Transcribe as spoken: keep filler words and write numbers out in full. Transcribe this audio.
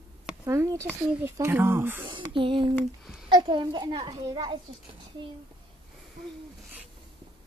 Why don't you just move your phone? Get off. Yeah. Okay, I'm getting out of here. That is just too.